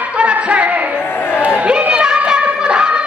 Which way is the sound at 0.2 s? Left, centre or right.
Right.